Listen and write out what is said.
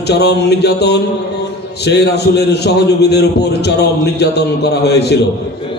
চরম নির্যাতন, সেই রাসূলের সহযোগীদের উপর চরম নির্যাতন করা হয়েছিল।